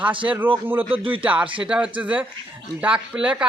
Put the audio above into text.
হাঁসের রোগ মূলত দুইটা, আর সেটা হচ্ছে যে ডাক প্লেগ।